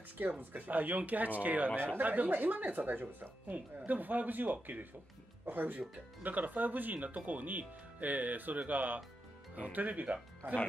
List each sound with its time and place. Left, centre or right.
0.4 s speech: right
10.4 s speech: right